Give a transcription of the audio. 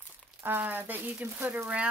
that you can put around.